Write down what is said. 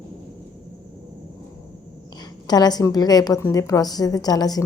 చాలా సింపుల్గా అయిపోతుంది ప్రాసెస్ అయితే చాలా.